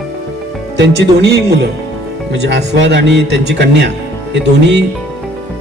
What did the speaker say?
त्यांची दोन्ही मुलं म्हणजे आस्वाद आणि त्यांची कन्या हे दोन्ही.